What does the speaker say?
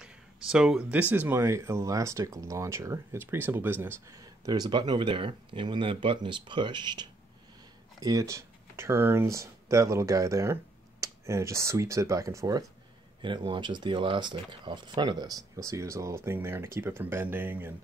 So this is my elastic launcher. It's pretty simple business. There's a button over there, and when that button is pushed, it turns that little guy there, and it just sweeps it back and forth, and it launches the elastic off the front of this. You'll see there's a little thing there to keep it from bending, and